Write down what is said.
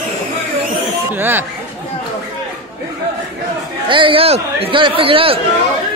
Yeah. There you go. He's got it figured out.